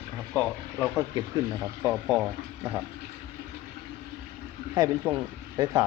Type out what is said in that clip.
นะครับ ก็เราก็เก็บขึ้นนะครับ ก็พอนะครับ ให้เป็นช่วงสาย